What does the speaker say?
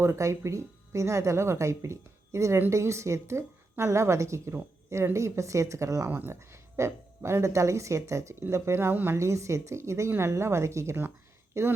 ஒரு கைப்பிடி, புதினா தழை ஒரு கைப்பிடி, இது ரெண்டையும் சேர்த்து நல்லா வதக்கிக்கிறோம். இது ரெண்டையும் இப்போ சேர்த்துக்கிறலாம் வாங்க. இப்போ ரெண்டு தலையும் சேர்த்தாச்சு. இந்த புதினாவும் மல்லியும் சேர்த்து இதையும் நல்லா வதக்கிக்கிடலாம். இதுவும்.